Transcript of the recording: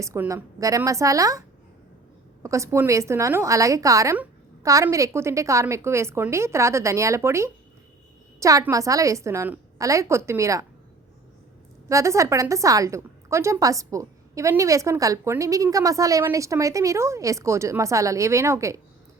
వేసుకుందాం. గరం మసాలా ఒక స్పూన్ వేస్తున్నాను. అలాగే కారం మీరు ఎక్కువ తింటే కారం ఎక్కువ వేసుకోండి. తర్వాత ధనియాల పొడి, చాట్ మసాలా వేస్తున్నాను. అలాగే కొత్తిమీర, తర్వాత సరిపడంత సాల్ట్, కొంచెం పసుపు, ఇవన్నీ వేసుకొని కలుపుకోండి. మీకు ఇంకా మసాలా ఏమైనా ఇష్టమైతే మీరు వేసుకోవచ్చు, మసాలాలు ఏవైనా ఓకే.